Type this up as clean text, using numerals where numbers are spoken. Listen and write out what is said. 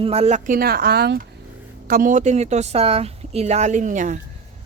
Malaki na ang kamote nito sa ilalim niya.